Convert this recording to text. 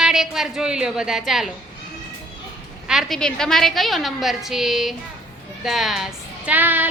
Card એકવાર જોઈ લ્યો બધા. ચાલો આરતીબેન, તમારે કયો નંબર છે? 10. ચાલો.